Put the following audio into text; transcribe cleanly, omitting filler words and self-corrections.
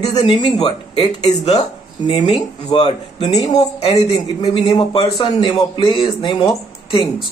It is the naming word. It is the naming word. The name of anything. It may be name of person, name of place, name of things.